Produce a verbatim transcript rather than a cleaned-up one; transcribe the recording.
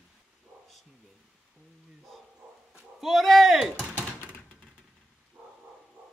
Always. Forty!